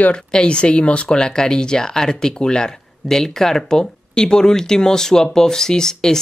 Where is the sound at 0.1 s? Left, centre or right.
Left.